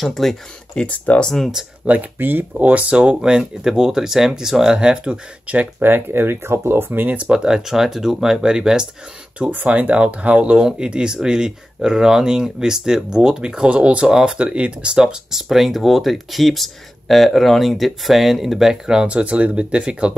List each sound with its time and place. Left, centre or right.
0.0 s speech: centre
0.7 s speech: left
1.2 s speech: centre
1.9 s speech: right
2.5 s speech: right
5.8 s speech: right
7.2 s speech: centre
9.4 s speech: right; by 19.0 s centre
19.0 s speech: right